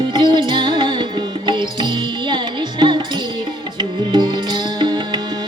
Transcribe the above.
দুজনা গলে পিয়াল সাপে ঝুলনা।